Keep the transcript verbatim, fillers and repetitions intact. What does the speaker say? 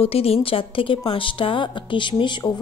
প্রতিদিন চার থেকে পাঁচটা কিশমিশ।